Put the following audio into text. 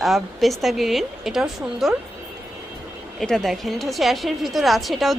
পেস্তা গ্রিন, এটাও সুন্দর। এটা দেখেন, এটা হচ্ছে অ্যাশের ভিতরে আছে, এটাও।